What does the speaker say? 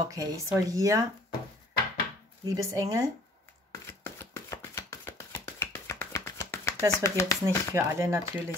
Okay, ich soll hier, liebes Engel, das wird jetzt nicht für alle natürlich.